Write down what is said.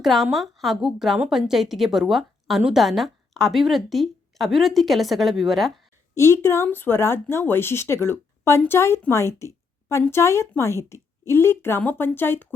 ಗ್ರಾಮ ಹಾಗೂ ಗ್ರಾಮ ಪಂಚಾಯಿತಿಗೆ ಬರುವ ಅನುದಾನ, ಅಭಿವೃದ್ಧಿ ಕೆಲಸಗಳ ವಿವರ. ಈ ಗ್ರಾಮ್ ಸ್ವರಾಜ್ನ ವೈಶಿಷ್ಟ್ಯಗಳು. ಪಂಚಾಯತ್ ಮಾಹಿತಿ. ಇಲ್ಲಿ ಗ್ರಾಮ ಪಂಚಾಯತ್.